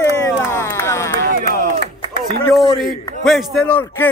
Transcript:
Signori, questa è l'orchestra.